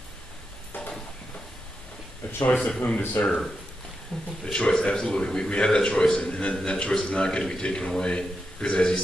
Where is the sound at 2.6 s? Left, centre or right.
Left.